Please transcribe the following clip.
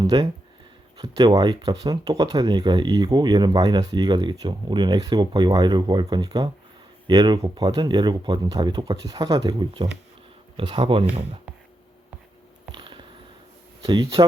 그때 y 값은 똑같아야 되니까 2고 얘는 마이너스 2가 되겠죠. 우리는 x 곱하기 y를 구할 거니까 얘를 곱하든 얘를 곱하든 답이 똑같이 4가 되고 있죠. 4번이 정답. 자, 2차.